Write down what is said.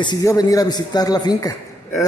Decidió venir a visitar la finca.